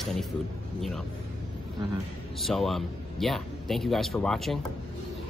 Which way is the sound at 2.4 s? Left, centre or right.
Centre.